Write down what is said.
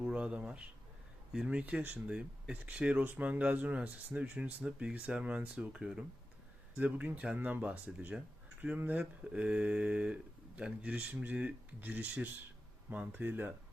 Buğra Damar. 22 yaşındayım. Eskişehir Osmangazi Üniversitesi'nde 3. sınıf bilgisayar mühendisliği okuyorum. Size bugün kendimden bahsedeceğim. Küçüklüğümde hep yani girişimci, girişir mantığıyla.